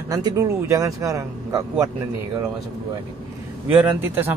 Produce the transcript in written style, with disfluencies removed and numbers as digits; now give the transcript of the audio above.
Nanti dulu, jangan sekarang, nggak kuat nih kalau masuk dua nih. Biar nanti kita.